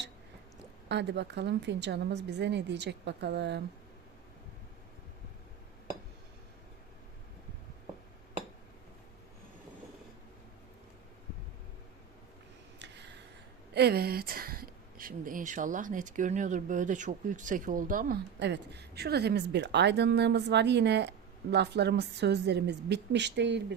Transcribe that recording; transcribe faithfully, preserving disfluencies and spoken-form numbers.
Hadi bakalım fincanımız bize ne diyecek bakalım. Evet. Şimdi inşallah net görünüyordur. Böyle de çok yüksek oldu ama. Evet. Şurada temiz bir aydınlığımız var. Yine laflarımız, sözlerimiz bitmiş değil.